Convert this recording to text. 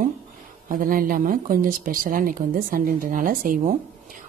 அதெல்லாம் இல்லாமல் கொஞ்சம் ஸ்பெஷலாக இன்றைக்கி வந்து சண்டேன்றனால செய்வோம்.